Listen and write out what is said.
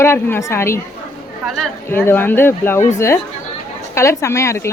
சூப்பராக இருக்குங்க சாரி. இது வந்து ப்ளவுஸு. கலர் செமையாக இருக்குல்ல.